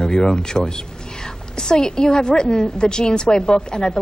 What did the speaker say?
Of your own choice. So you have written the Jeansway book, and I